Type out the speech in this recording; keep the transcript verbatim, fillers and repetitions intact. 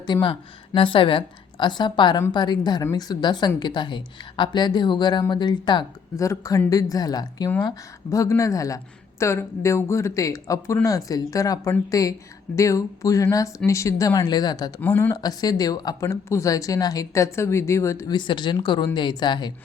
प्रतिमा नसाव्यात असा पारंपरिक धार्मिकसुद्धा संकेत आहे. आपल्या देवघरामधील टाक जर खंडित झाला किंवा भग्न झाला तर देवघर ते अपूर्ण असेल तर आपण ते देव पूजनास निषिद्ध मानले जातात. म्हणून असे देव आपण पूजायचे नाहीत, त्याचं विधिवत विसर्जन करून द्यायचं आहे.